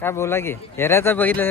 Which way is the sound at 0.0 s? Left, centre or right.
Centre.